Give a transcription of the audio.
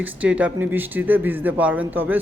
68 আপনি বৃষ্টিতে ভিজতে পারবেন, তবে।